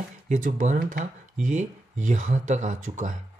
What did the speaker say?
ये जो बर्न था ये यहाँ तक आ चुका है।